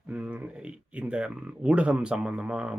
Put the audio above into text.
இந்த ஊடகம் சம்பந்தமாக.